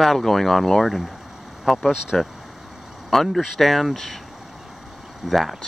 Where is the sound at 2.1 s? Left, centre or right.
Centre.